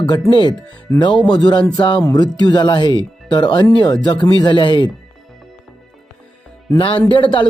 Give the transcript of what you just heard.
घटनेत 9 मजुरांचा मृत्यू झाला आहे, तर अन्य जखमी झाले आहेत. नांदेड तालुक्यात.